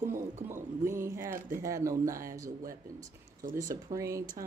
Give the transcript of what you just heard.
Come on, come on. We ain't have to have no knives or weapons. So this is a praying time.